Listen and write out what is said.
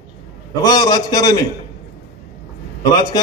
हे बघा, राजकारण आहे, राजकारण.